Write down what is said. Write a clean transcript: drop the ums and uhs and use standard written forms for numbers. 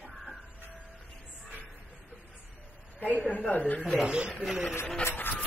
കയ്യിലുണ്ടോ അത്? ഇല്ല.